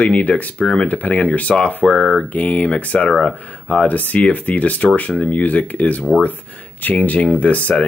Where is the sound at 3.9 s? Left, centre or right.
Left.